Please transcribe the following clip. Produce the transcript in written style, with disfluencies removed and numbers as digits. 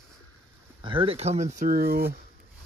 I heard it coming through.